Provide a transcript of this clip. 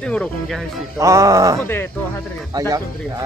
1등으로 공개할 수 있도록 초대 또 하드리겠습니다.